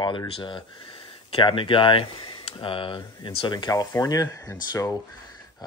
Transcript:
Father's a cabinet guy in Southern California, and so